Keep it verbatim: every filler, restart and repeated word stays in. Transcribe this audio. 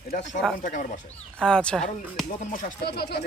এটা সর্বন থাকে আমার বাসায়। আচ্ছা। আরো নতুন মশ আসতে।